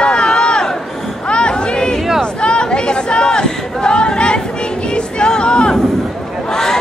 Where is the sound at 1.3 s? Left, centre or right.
Left.